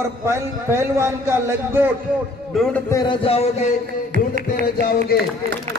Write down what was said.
और पहलवान का लंगोट ढूंढते रह जाओगे, ढूंढते रह जाओगे।